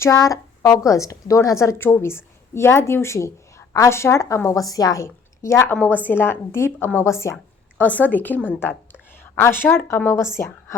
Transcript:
4 August 2024 या दिवशी आषाढ अमावस्या आहे. या अमावस्येला दीप अमावस्या असं देखील म्हणतात. आषाढ अमावस्या हा.